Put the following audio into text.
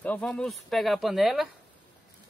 Então vamos pegar a panela.